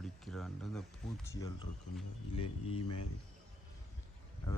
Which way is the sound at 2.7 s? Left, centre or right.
Left.